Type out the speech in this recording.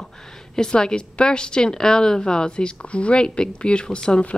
It's like it's bursting out of the vase, these great big beautiful sunflowers.